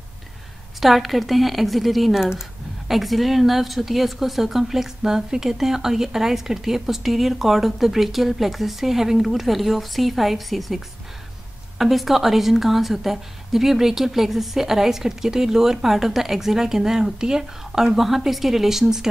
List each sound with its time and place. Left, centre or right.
0.7 s speech: centre
11.8 s a woman's voice: centre